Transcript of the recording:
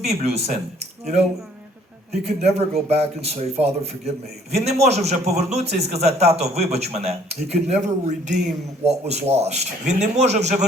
Біблію син. He could never go back and say, "Father, forgive me." Він не може вже повернутися і сказати: "Тато, вибач мене". He could never redeem what was lost. Він не може вже.